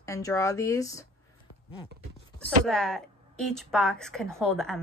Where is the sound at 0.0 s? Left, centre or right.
Centre.